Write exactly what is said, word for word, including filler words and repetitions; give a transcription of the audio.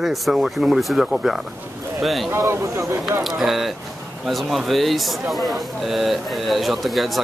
Intervenção aqui no município de Acopiara. Bem, é, mais uma vez, é, é, J. Guedes.